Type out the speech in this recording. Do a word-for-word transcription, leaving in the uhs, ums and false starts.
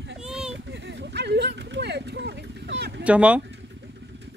ចុះមក។